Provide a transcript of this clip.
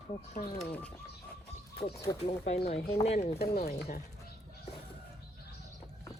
ข้างๆกดๆลงไปหน่อยให้แน่นสักหน่อยค่ะ